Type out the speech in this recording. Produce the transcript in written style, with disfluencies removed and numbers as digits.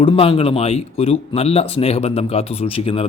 കുടുംബാംഗങ്ങളുമായി ഒരു നല്ല സ്നേഹബന്ധം കാത്തുസൂക്ഷിക്കുന്നത്.